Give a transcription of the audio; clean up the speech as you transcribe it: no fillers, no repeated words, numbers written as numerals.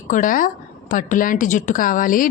కూడా పట్టులాంటి జుట్టు కావాలి.